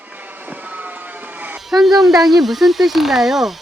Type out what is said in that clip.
현성당이 무슨 뜻인가요?